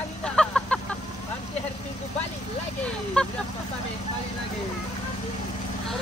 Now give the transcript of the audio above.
Nanti hari Minggu balik lagi. Bilang Pak Sabe, balik lagi.